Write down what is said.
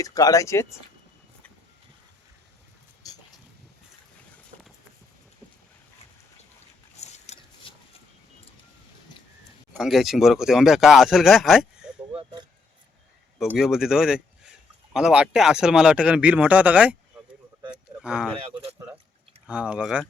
काढायचेच. वांग्याची बरं होते. आंब्या काय असेल काय? हाय, बघूया बोलते तो ते. मला वाटते असेल, मला वाटतं, कारण बिल मोठा होता काय. हा हा, बघा.